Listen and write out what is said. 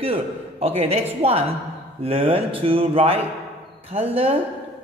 Good. Okay, next one. Learn to write color.